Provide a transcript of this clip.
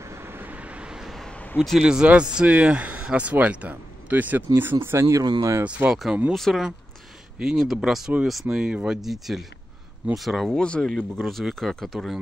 утилизации асфальта. То есть это несанкционированная свалка мусора и недобросовестный водитель мусоровоза либо грузовика, который